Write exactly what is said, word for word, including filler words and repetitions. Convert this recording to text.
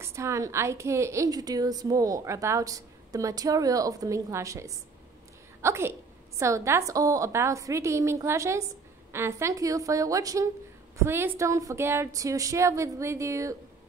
Next time I can introduce more about the material of the mink lashes. Okay, so that's all about three D mink lashes, and thank you for your watching. Please don't forget to share with video.